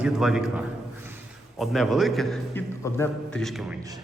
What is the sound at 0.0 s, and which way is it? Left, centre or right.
A man's voice, centre.